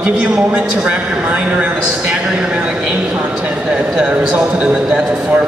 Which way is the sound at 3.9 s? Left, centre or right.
Centre.